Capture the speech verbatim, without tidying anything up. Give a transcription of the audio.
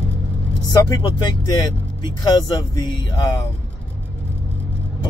Some people think that because of the um,